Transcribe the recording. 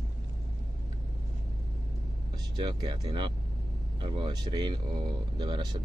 شفتوا كيعطينا 24، ودابا راه.